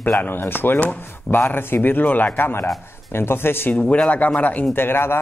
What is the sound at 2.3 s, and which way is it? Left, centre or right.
Speech, left.